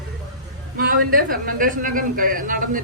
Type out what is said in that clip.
മാവിന്റെ ഫെർമെന്റേഷനൊക്കെ നടന്നിട്ട്.